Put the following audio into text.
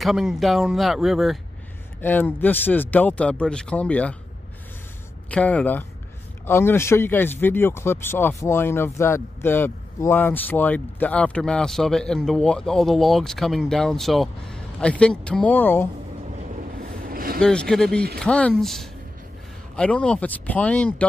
Coming down that river, and this is Delta, British Columbia, Canada. I'm going to show you guys video clips offline of that, the landslide, the aftermath of it, and all the logs coming down. So I think tomorrow there's going to be tons. I don't know if it's pine,